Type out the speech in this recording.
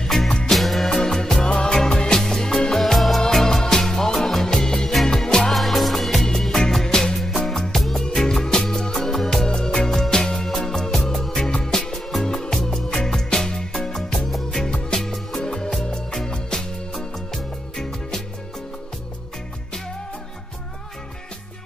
Girl, you promise you will love only me, then why you still here?